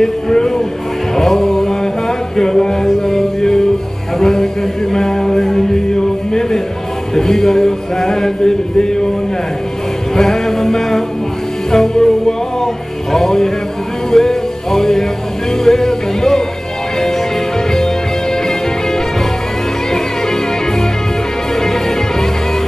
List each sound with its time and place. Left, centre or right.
0.0 s a sound: centre
1.1 s music: centre
7.2 s music: centre
10.1 s music: centre
21.5 s music: centre